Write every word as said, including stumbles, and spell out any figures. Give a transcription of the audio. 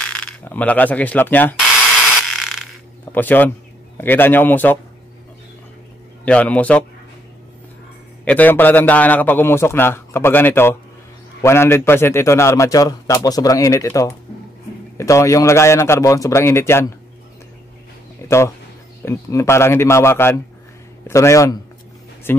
Malakas ang kislap niya. Tapos yon, nakita niyo umusok. Yon, umusok. Ito yung palatandaan na kapag umusok na, kapag ganito, one hundred percent ito na armature. Tapos sobrang init ito. Ito, yung lagayan ng carbon, sobrang init yan. Ito, parang hindi mahawakan. Ito na yon.